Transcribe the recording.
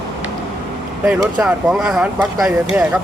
ได้รสชาติของอาหารปักใต้แท้ๆครับ